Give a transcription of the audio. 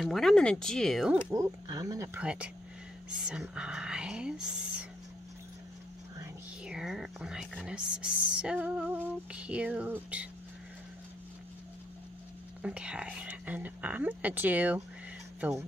And what I'm going to do, I'm going to put some eyes on here. Oh my goodness, so cute. Okay, and I'm going to do the